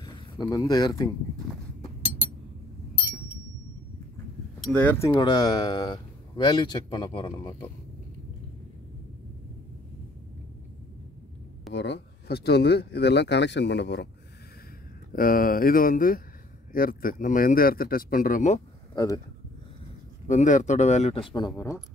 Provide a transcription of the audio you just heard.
நம்ம இந்த எர்த்திங்கோட value check பண்ண போகிறோம். நம்ம இப்போ போகிறோம். ஃபஸ்ட்டு வந்து இதெல்லாம் கனெக்ஷன் பண்ண போகிறோம். இது வந்து எர்த்து, நம்ம எந்த எர்த்தை டெஸ்ட் பண்ணுறோமோ அது. இப்போ இந்த எர்த்தோட வேல்யூ டெஸ்ட் பண்ண போகிறோம்.